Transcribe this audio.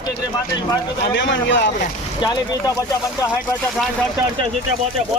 35, 35, 40, 50, 50, 50, 60, 50, 60, 68, 70, 72.